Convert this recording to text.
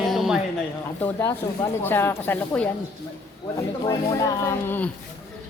Atoda. Subalit sa kasalukuyan, kami po muna ang